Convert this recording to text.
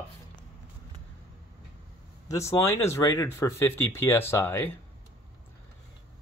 This line is rated for 50 psi.